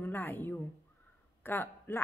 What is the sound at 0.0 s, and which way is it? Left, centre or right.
Speech, left.